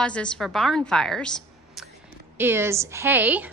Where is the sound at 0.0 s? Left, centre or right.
Centre.